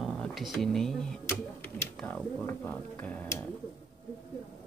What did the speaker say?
Di sini kita ukur pakai.